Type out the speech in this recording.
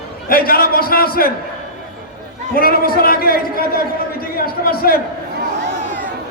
এই যারা বসা আছেন, 15 বছর আগে এই কাজে কোনো মিটিংয়ে আসতে পারছেন?